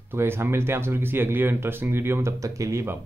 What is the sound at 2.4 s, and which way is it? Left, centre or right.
Speech, right.